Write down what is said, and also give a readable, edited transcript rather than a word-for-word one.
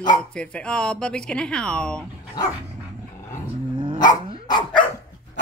Little fit. Oh, Bubby's gonna howl.